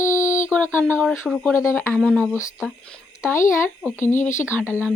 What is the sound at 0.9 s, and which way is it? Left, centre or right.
Speech, centre.